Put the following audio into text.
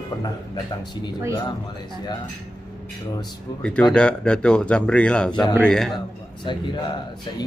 Pernah datang sini juga, Malaysia. Terus itu Datuk Zamri lah, Zamri ya. Saya kira saya.